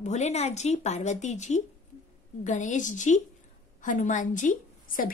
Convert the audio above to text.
भोलेनाथ जी, पार्वती जी, गणेश जी, हनुमान जी सभी।